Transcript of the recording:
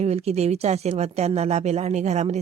होईल की देवीचा आशीर्वाद त्यांना लाभेल आणि घरामध्ये.